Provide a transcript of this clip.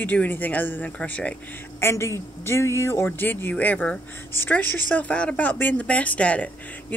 You do anything other than crochet? And do you or did you ever stress yourself out about being the best at it?